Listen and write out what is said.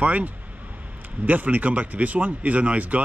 Find. Definitely come back to this one. He's a nice guy.